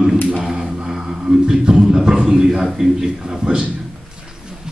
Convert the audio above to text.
La amplitud, la profundidad que implica la poesía.